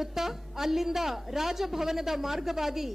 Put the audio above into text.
ಅಲ್ಲಿಂದ ರಾಜಭವನದ ಮಾರ್ಗವಾಗಿ.